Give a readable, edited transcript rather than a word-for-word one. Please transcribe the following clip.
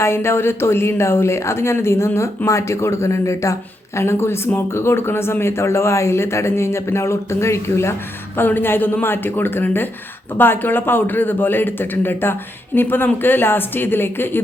അതിന്റെ ഒരു തൊലി ഉണ്ടാവില്ലേ, അത് ഞാൻ ഇതിൽ നിന്ന് മാറ്റി കൊടുക്കുന്നുണ്ട് കേട്ടോ. കാരണം കുൽസ്മോൾക്ക് കൊടുക്കുന്ന സമയത്ത് അവളുടെ വായിൽ തടഞ്ഞു കഴിഞ്ഞാൽ പിന്നെ അവൾ ഒട്ടും കഴിക്കൂല. അപ്പോൾ അതുകൊണ്ട് ഞാൻ ഇതൊന്ന് മാറ്റി കൊടുക്കുന്നുണ്ട്. അപ്പോൾ ബാക്കിയുള്ള പൗഡർ ഇതുപോലെ എടുത്തിട്ടുണ്ട് കേട്ടോ. ഇനിയിപ്പോൾ നമുക്ക് ലാസ്റ്റ് ഇതിലേക്ക്